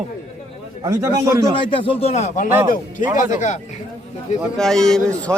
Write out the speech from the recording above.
আমি তো কাম করি না। চলতো না, এটা চলতো না, পাল্টাই দাও। ঠিক আছে কা। ওটাই।